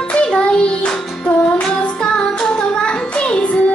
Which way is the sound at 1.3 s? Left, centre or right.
Left.